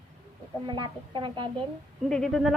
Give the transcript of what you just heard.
Dito malapit sa mata din. Hindi, dito na lang.